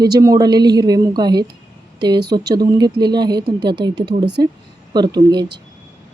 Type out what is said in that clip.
हे जे मोड आलेले हिरवे मूग आहेत ते स्वच्छ धुवून घेतलेले आहेत आणि ते आता इथे थोडेसे परतून घ्यायचे.